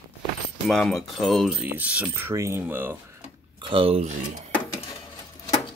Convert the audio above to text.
Mama Cozy, Supremo, Cozy.